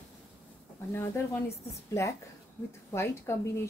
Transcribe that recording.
Another one is this black with white combination.